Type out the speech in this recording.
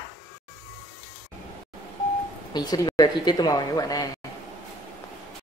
Mình sẽ đi vào chi tiết tô màu này các bạn này.